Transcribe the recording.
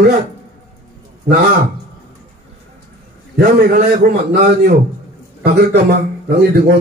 Conrad, na·a ia Meghalayako man·anio dakgrikama, nang·ni ding·ol.